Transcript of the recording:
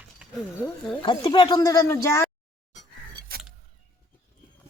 కత్తిపేట ఉంది నువ్వు.